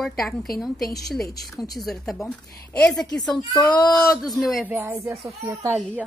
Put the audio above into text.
Cortar com quem não tem estilete, com tesoura, tá bom? Esses aqui são todos meus EVAs e a Sofia tá ali, ó.